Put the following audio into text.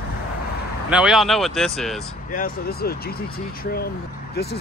Now we all know what this is. Yeah, so this is a GTT trim. This is